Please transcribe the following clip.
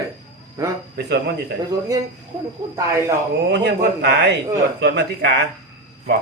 ฮะ ไปสวดมนต์อยู่ไส ไปสวดเฮียนคนตายแล้ว โอ้ เฮียนคนตาย สวดมาติกา บ่